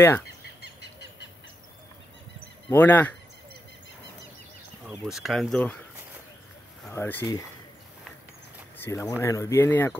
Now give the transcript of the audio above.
Vea. Mona. Vamos buscando a ver si la mona se nos viene a